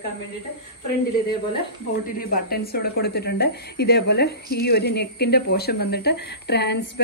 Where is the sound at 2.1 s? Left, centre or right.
Left.